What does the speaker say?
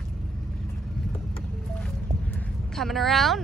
Coming around,